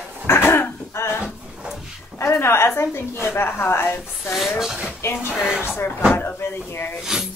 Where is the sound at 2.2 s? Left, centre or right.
Left.